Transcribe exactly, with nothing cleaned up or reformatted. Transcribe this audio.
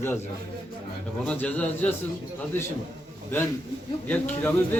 Yazacağım. Ya bana ceza yazacaksın kardeşim. Ben gel kiramı ver.